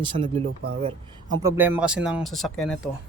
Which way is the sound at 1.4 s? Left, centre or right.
Centre.